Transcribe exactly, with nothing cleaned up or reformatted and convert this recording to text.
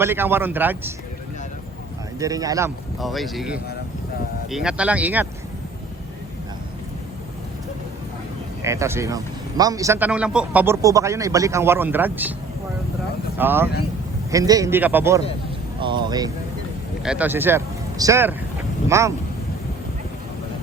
Balik ang war on drugs? Ah, hindi rin niya alam. Okay, sige. Ingat na lang, ingat. Ah. Eto si ma'am. Ma'am, isang tanong lang po. Pabor po ba kayo na ibalik ang war on drugs? War on drugs? Oo. Hindi, hindi ka pabor. Okay. Eto si sir. Sir, ma'am.